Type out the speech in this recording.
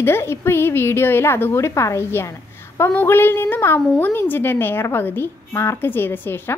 ഇത് ഇപ്പോൾ ഈ വീഡിയോയിൽ അതുകൂടി പറയുകയാണ്. അപ്പോൾ മുകളിൽ നിന്നും ആ 3 ഇഞ്ചിന്റെ നേർപകുതി മാർക്ക് ചെയ്ത ശേഷം.